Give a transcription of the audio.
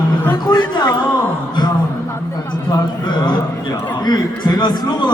뺏고 있냐? 야, 좋다. 그래. 야. 그 제가 슬로건.